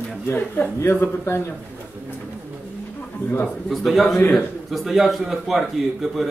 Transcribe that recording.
Дякую. Є запитання? Будь ласка. Состояв в членах партії КПРС.